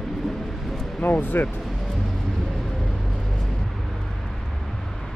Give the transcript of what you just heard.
No zip.